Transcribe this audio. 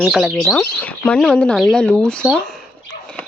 கலவை தான். மண் வந்து நல்லா லூஸாக.